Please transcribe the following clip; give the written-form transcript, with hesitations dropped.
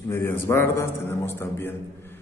Medias bardas, tenemos también.